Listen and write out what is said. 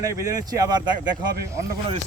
বিদায় নিচ্ছি, আবার দেখা হবে অন্য কোনো।